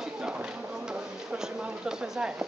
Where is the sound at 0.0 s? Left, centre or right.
Centre.